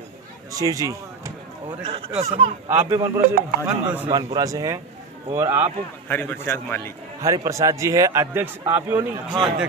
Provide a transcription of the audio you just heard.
शिव जी। और आप भी भानपुरा से? भानपुरा से हैं। और आप? हरिप्रसाद मालिक। हरिप्रसाद जी है अध्यक्ष, आप ही हो नहीं? हाँ।